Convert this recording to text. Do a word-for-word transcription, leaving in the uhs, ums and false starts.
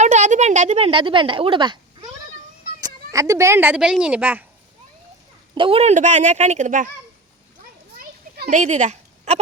ಹೌದು, ಅದು ಬೇಡ, ಅದು ಬೇಡ, ಅದು ಬೇಡ. ಊಡ ಬಾ. ಅದು ಬೇಡ, ಅದು ಬೆಳ್ഞ്ഞിನಿ ಬಾ. ಇಂದ ಊಡುಂಡು ಬಾ, ഞാൻ കാണിക്കുന്നു ಬಾ. ಇಂದ ಇದು ಇದ.